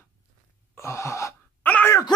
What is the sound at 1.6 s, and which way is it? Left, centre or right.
Speech, left.